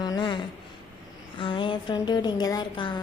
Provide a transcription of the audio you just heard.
அவன் என் ஃப்ரெண்டு வீடு இங்கே தான் இருக்கான்.